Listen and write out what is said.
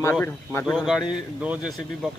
दो गाड़ी, दो जेसीबी।